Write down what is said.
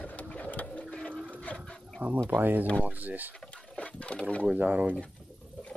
А мы поедем вот здесь, по другой дороге.